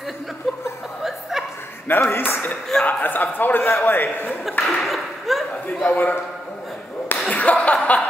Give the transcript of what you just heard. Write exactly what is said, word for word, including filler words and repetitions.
What was that? No, he's. I, I've taught him that way. I think I went up. Oh my God.